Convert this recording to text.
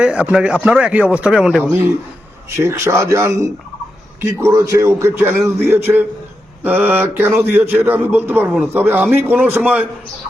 আপনারও একই অবস্থা হবে এমনটাই। আমি শেখ শাহজাহান কি করেছে, ওকে চ্যালেঞ্জ দিয়েছে, কেন দিয়েছে এটা আমি বলতে পারবো না। তবে আমি কোনো সময়